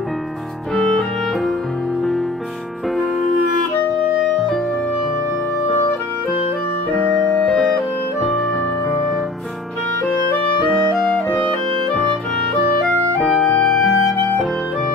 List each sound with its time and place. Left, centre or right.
0.7 s clarinet: centre
7.4 s music: centre
10.6 s music: centre
11.4 s clarinet: centre
13.5 s music: centre